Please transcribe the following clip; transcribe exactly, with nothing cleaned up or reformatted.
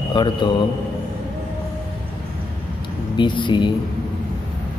અડધો બીસી.